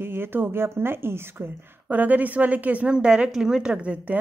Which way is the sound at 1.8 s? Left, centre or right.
Right.